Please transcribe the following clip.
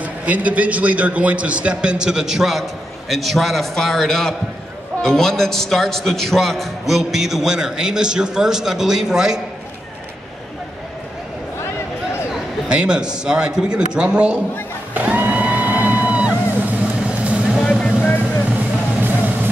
Individually, they're going to step into the truck and try to fire it up. The one that starts the truck will be the winner. Amos, you're first, I believe, right? Amos, all right, can we get a drum roll?